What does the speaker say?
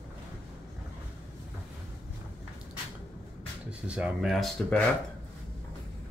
This is our master bath.